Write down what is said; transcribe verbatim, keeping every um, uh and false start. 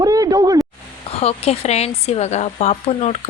Okay friends, ಇವಾಗ ಪಾಪು ನೋಡ್ಕೊಂಡು.